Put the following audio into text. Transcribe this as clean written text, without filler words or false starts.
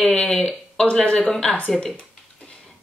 Os las recomiendo. Ah, 7.